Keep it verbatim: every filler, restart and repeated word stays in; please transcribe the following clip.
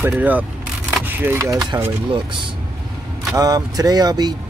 Put it up and show you guys how it looks. Um, today I'll be